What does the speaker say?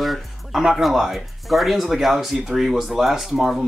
I'm not gonna lie, Guardians of the Galaxy 3 was the last Marvel